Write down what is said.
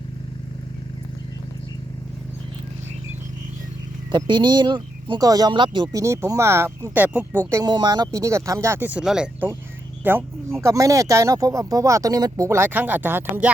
แต่ปีนี้มันก็ยอมรับอยู่ปีนี้ผมว่าตั้งแต่ผมปลูกแตงโมมาเนาะปีนี้ก็ทำยากที่สุดแล้วแหละตรงเดี๋ยวมันก็ไม่แน่ใจเนาะเพราะว่าตรงนี้มันปลูกหลายครั้งอาจจะทำยาก